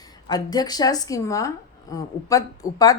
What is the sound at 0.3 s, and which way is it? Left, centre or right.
Speech, centre.